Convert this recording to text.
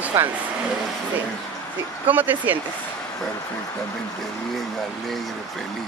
Fans. Sí. Eso es. Sí. ¿Cómo te sientes? Perfectamente bien, alegre, feliz.